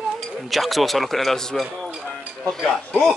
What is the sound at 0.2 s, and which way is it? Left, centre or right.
Speech, centre.